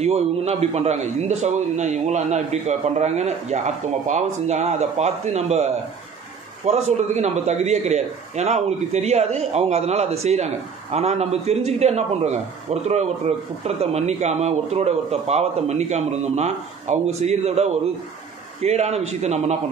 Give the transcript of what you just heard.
ஐயோ இவங்க என்ன இப்படி பண்ணுறாங்க, இந்த சகோதரி என்ன இவங்களாம் என்ன இப்படி பண்ணுறாங்கன்னு அடுத்தவங்க பாவம் செஞ்சாங்கன்னா அதை பார்த்து நம்ம குறை சொல்கிறதுக்கு நம்ம தகுதியே கிடையாது. ஏன்னா அவங்களுக்கு தெரியாது, அவங்க அதனால் அதை செய்கிறாங்க. ஆனால் நம்ம தெரிஞ்சுக்கிட்டே என்ன பண்ணுறோங்க, ஒருத்தரோட ஒருத்தர் குற்றத்தை மன்னிக்காமல், ஒருத்தரோட ஒருத்தர் பாவத்தை மன்னிக்காமல் இருந்தோம்னா அவங்க செய்கிறத விட ஒரு கேடான விஷயத்தை நம்ம என்ன பண்ணுறோம்?